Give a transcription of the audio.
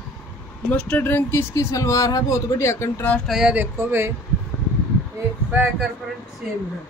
Mustard रंग की इसकी सलवार है, बहुत बढ़िया कंट्रास्ट है। या देखो वे, ये बैक और फ्रंट सेम है।